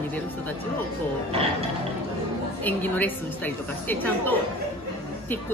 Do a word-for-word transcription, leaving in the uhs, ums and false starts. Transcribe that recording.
に出る人たちをこう演技のレッスンしたりとかして、ちゃんと。